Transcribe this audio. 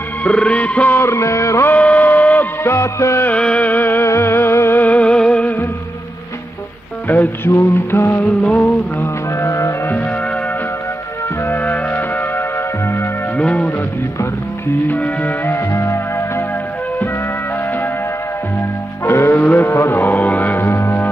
Ritornerò da te. È giunta l'ora, l'ora di partire. E le parole.